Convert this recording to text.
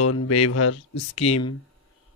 Loan waiver scheme.